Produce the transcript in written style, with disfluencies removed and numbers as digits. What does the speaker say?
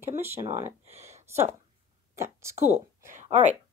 Commission on it. So that's cool. All right.